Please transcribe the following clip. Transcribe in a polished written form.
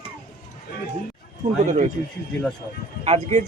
কোন কোথায় রয়েছে? জেলা সভাপতি। আজকে।